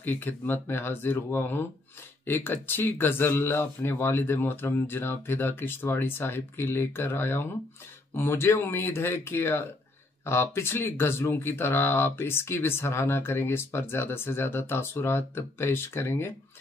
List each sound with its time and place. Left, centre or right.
0.0 s speech: left